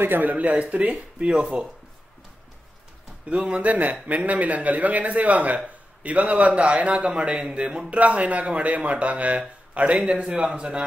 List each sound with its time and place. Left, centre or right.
0.0 s speech: right
0.3 s a man's voice: right
3.3 s a man's voice: right